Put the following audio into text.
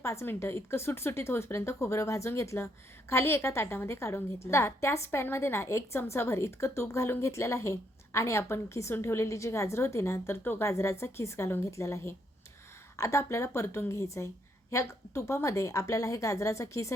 5 मिनटं इतकं सुटसुटीत होईपर्यंत खोबरं भाजून घेतलं. खाली एका ताटामध्ये काढून घेतलं. आता त्याच पॅनमध्ये ना एक चमचाभर इतकं तूप घालून घेतलेलं आहे आणि आपण खिसून ठेवलेली जी गाजरं होती ना, तर तो गाजराचा खीस घालून घेतलेला आहे. आता आपल्याला परतून घ्यायचं आहे. ह्या तुपामध्ये आपल्याला हे गाजराचा खीस.